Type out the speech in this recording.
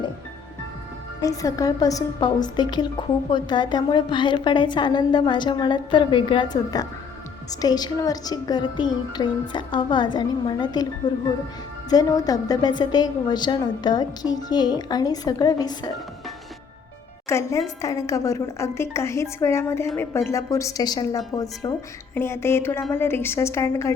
आणि सकाळपासून पाऊस देखील खूप होता, त्यामुळे बाहेर पडायचा आनंद माझ्या मनात तर वेगळाच होता. स्टेशनवरची गर्दी, ट्रेनचा आवाज आणि मनातील हुरहुर, जणू धबधब्याचं ते एक वचन होतं की ये आणि सगळं विसर. कल्याण स्थानकावरून अगदी काहीच वेळामध्ये आम्ही बदलापूर स्टेशनला पोहोचलो आणि आता येथून आम्हाला रिक्षा स्टँड.